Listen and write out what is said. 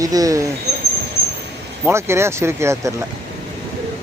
இது முளைக்கீரையா சிறுகீரையா தெரில.